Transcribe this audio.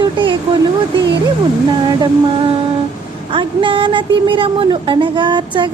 కొలువు తీరి ఉన్నాడమ్మా. అజ్ఞాన తిమిరమును అణగార్చ.